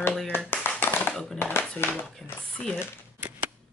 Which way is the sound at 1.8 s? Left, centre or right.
Left.